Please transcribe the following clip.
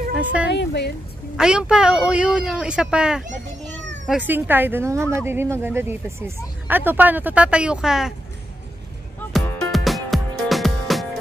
Asan? Ayun ba yun? Ayun pa, oo yun, yung isa pa. Madilim. Mag-swing tayo doon. Oo nga, madilim, maganda dito, sis. Ato, paano to? Tatayo ka.